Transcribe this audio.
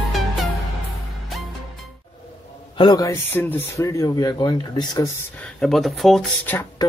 Hello guys, in this video we are going to discuss about the fourth chapter.